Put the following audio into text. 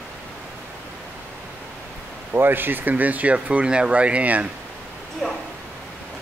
Boy, she's convinced you have food in that right hand. Heel.